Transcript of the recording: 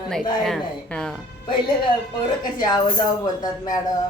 नाही. नाही, नाही. पहिले पोरं कशी आवाजाव बोलतात मॅडम.